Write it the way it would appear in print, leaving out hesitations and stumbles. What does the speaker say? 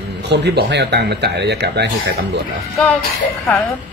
คนที่บอกให้เอาตังค์มาจ่ายแล้วจะกลับได้คือใครตำรวจเหรอ ก็ค่ะ